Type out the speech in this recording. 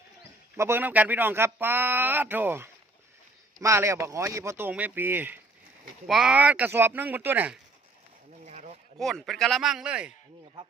มาเบิ่งน้ำกันพี่น้องครับป๊าดโถ มาแล้วบักหอยอีพ่อโต้งแม่ปี ป๊าดกระสอบหนึงหมดตัวน่ะ อันนั้นงารก โพ่นเป็นกะละมังเลย อันนี้ก็พัก